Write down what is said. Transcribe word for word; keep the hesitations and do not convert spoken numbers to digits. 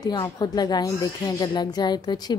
आप खुद लगाएं, देखें अगर लग जाए तो अच्छी।